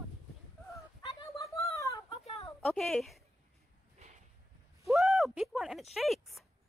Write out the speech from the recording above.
I got one more of those. Okay. Woo, big one, and it shakes.